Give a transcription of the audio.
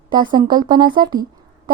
त्या संकल्पनासाठी.